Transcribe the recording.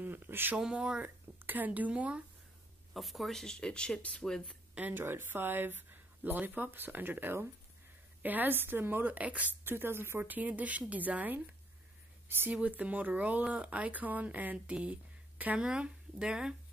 Show more, can do more. Of course, it ships with Android 5 Lollipop, so Android L. It has the Moto X 2014 edition design. See, with the Motorola icon and the camera there.